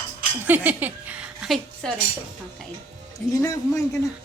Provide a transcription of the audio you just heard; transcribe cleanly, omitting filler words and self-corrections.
Ay, sorry. Okay. Hindi na, kumain ka na.